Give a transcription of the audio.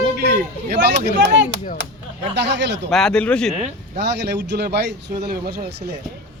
এ ভালো খেলে ভাই। এ ঢাকা খেলে তো। ভাই আদিল রশিদ। ঢাকা খেলে, উজ্জ্বলের ভাই, সৈয়দ আলী মেম্বার ছেলে।